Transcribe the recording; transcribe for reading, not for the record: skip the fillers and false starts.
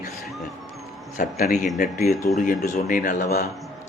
சட்டனை என் நெற்றியை தொடு என்று சொன்னேன் அல்லவா?